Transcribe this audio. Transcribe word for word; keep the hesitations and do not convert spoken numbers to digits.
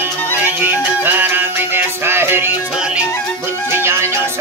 ये तारा में शायरी चोली।